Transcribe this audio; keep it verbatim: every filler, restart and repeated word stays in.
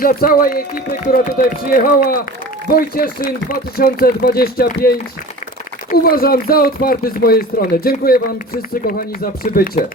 Dla całej ekipy, która tutaj przyjechała, Wojcieszyn dwa tysiące dwadzieścia pięć uważam za otwarty z mojej strony. Dziękuję Wam wszyscy, kochani, za przybycie.